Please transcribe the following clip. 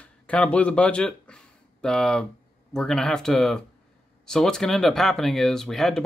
Kind of blew the budget. We're going to have to... So what's going to end up happening is we had to